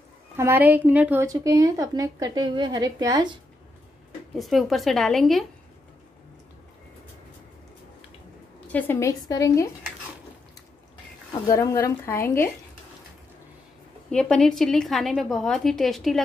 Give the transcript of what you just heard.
हमारे 1 मिनट हो चुके हैं, तो अपने कटे हुए हरे प्याज इस पे ऊपर से डालेंगे, अच्छे से मिक्स करेंगे और गरम-गरम खाएंगे। ये पनीर चिल्ली खाने में बहुत ही टेस्टी लगती।